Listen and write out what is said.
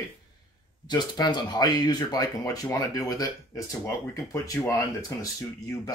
Just depends on how you use your bike and what you want to do with it as to what we can put you on that's going to suit you best.